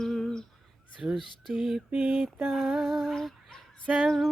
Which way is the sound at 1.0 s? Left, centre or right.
Right.